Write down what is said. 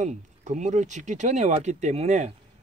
건물을 짓기 전에 왔기 때문에.